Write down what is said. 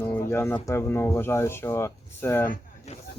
Ну, я напевно вважаю, що це.